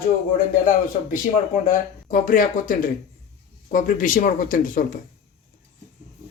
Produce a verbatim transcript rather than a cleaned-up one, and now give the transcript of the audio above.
ಗೋಡಂಬಿ ಎಲ್ಲ ಸ್ವಲ್ಪ ಬಿಸಿ ಮಾಡ್ಕೊಂಡು ಕೊಬ್ಬರಿ ಹಾಕೋತೀನಿ ರೀ. ಕೊಬ್ಬರಿ ಬಿಸಿ ಮಾಡ್ಕೊತೀನಿ ರೀ ಸ್ವಲ್ಪ.